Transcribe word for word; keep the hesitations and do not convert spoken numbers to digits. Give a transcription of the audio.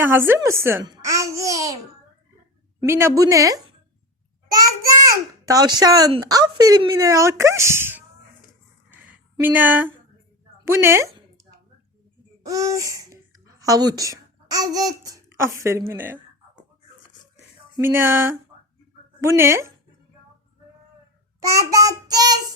Hazır mısın? Hazırım. Mina, bu ne? Tavşan. Tavşan. Aferin Mina'ya, alkış. Mina, bu ne? Üç. Havuç. Evet. Aferin Mina'ya. Mina, bu ne? Patates.